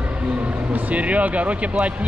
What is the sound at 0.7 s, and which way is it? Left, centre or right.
Speech, right.